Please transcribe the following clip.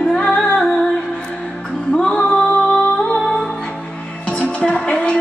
ない。 Come on. 伝え。